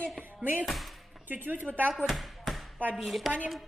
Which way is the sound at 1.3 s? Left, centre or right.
Right.